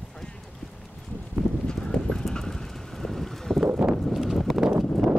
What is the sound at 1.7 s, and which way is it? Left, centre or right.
Clip-clop, left.